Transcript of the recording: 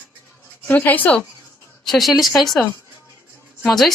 তুমি খাইছো সর্ষে ইলিশ? খাইছো? মজা।